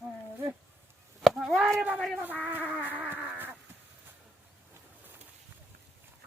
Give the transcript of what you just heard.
আরে বাবা রে বাবা।